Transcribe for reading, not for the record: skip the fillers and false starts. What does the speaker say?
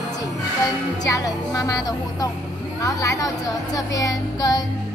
景跟家人、妈妈的互动，然后来到这边跟。